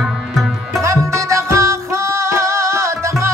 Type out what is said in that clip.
غم دې د غاښه.